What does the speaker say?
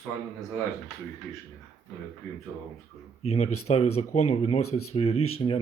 Незалежні в своїх рішеннях. Ну, я крім цього вам скажу. І на підставі закону виносять свої рішення.